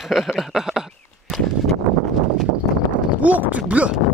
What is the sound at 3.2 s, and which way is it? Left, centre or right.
Speech, right.